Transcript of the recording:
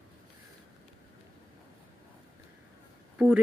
पूरे।